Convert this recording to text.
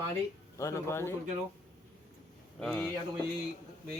Bali. Ah, nabali? Kaputol dyan, oh. May, ano, may